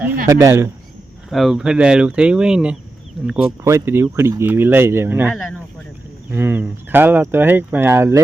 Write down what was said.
ફડાળું આવું ફડાળું થઈ હોય ને અને કોક ફોતરી ઉખડી ગઈ એવી લઈ લેવાની. ખાલા તો હે પણ આ.